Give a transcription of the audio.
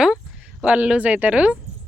వాళ్ళు లూజ్ అవుతారు.